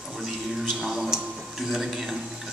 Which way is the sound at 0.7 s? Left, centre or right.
Centre.